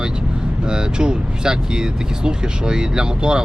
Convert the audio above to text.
Чув всякі такі слухи, що і для мотора.